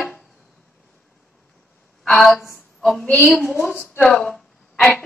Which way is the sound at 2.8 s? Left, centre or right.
Centre.